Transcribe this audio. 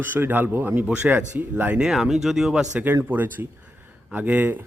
অবশ্যই ঢালবো। আমি বসে আছি লাইনে, আমি যদিও বা সেকেন্ড পড়েছি, আগে।